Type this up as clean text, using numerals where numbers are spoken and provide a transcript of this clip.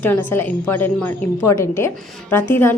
అసలు ఇంపార్టెంటే. ప్రతి దాంట్లో.